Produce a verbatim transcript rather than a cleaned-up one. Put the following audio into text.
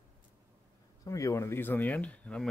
So I'm gonna get one of these on the end, and I'm